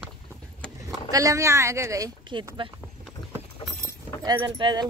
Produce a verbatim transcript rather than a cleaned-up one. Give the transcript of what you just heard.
कल हम यहाँ आए गए खेत पर पैदल पैदल।